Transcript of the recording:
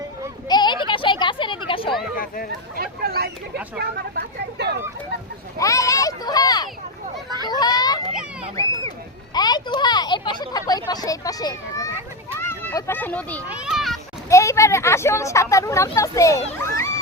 এই এদিকে আসো, এই গাছের এদিকে আসো। এই এই তুহা, তুহা, এই তুহা, এই পাশে থাকো, এই পাশে, এই পাশে, ওই পাশে নদী। এইবার আসল সাঁতারু নামতাছে।